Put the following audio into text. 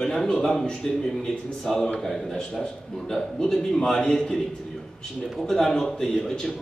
Önemli olan müşteri memnuniyetini sağlamak arkadaşlar burada. Bu da bir maliyet gerektiriyor. Şimdi o kadar noktayı açıp